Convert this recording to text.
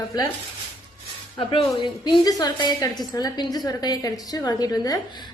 அப்புறம் பிஞ்சு சொரக்காயே கிடச்சிச்சு, நல்லா பிஞ்சு சொரக்காயே கிடச்சிச்சு, வாங்கிட்டு வந்தேன்.